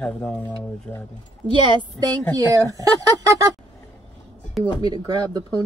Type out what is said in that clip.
Have it on while we're driving. Yes, thank you. You want me to grab the pony?